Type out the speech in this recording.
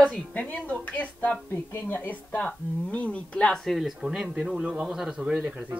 Así, teniendo esta mini clase del exponente nulo, vamos a resolver el ejercicio.